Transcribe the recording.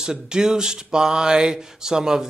Seduced by some of